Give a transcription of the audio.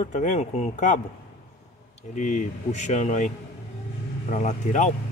Tá vendo? Com um cabo, ele puxando aí pra lateral.